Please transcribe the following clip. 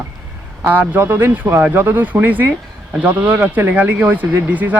আর যতদূর শুনেছি, যতদূর হচ্ছে লেখালেখি হয়েছে যে ডিসি স্যার।